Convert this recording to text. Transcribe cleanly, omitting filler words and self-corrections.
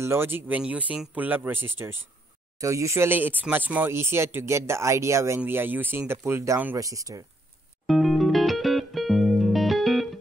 Logic when using pull-up resistors. So usually it's much more easier to get the idea when we are using the pull-down resistor.